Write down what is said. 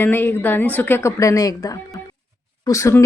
एकदा आणि सुक्या कपड्याने एकदा पुसून.